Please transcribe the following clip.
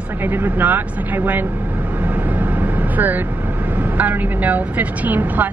Like I did with Knox, like I went for, I don't even know, 15 plus.